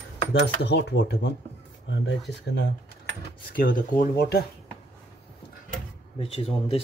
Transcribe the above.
So that's the hot water one, and I'm just gonna secure the cold water, which is on this.